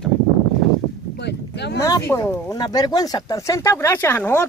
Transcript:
Bueno, no, pues una vergüenza, están sentados gracias a nosotros.